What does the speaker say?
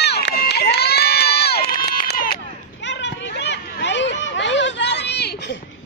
¡Ahí, ahí, Rodri!